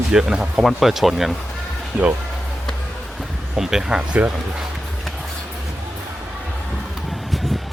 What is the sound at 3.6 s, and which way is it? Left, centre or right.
Speech, centre.